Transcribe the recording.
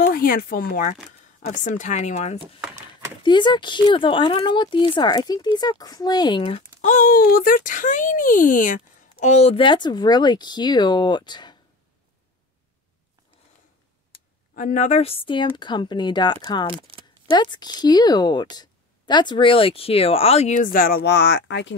Handful more of some tiny ones. These are cute though. I don't know what these are. I think these are cling. Oh, they're tiny. Oh, that's really cute. Another stampcompany.com. That's cute. That's really cute. I'll use that a lot.